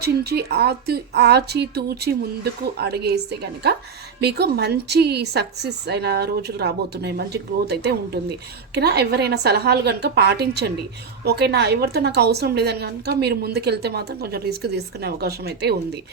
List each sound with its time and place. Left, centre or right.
0.0 s a woman's voice: right